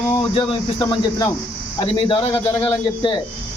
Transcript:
ఉద్యోగం ఇప్పిస్తామని చెప్పినాం. అది మీ ద్వారాగా జరగాలని చెప్తే.